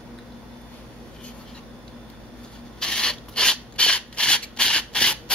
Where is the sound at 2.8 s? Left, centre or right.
Centre.